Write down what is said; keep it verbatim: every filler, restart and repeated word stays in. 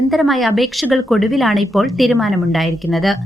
നിരന്തരമായ അപേക്ഷകൾക്കൊടുവിലാണ് ഇപ്പോൾ തീരുമാനമുണ്ടായിരിക്കുന്നത്.